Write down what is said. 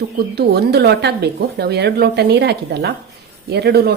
ಕುದ್ದು ಒಂದು ಲೋಟ ಆಗಬೇಕು. ನಾವು 2 ಲೋಟ ನೀರು ಹಾಕಿದಲ್ಲ, 2 ಲೋಟ.